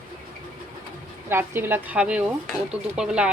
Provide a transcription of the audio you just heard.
রাত্রিবেলা খাবে ও। ও তো দুপুরবেলা।